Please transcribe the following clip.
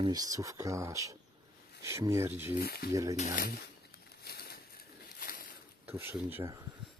Miejscówka aż śmierdzi jeleniami. Tu wszędzie.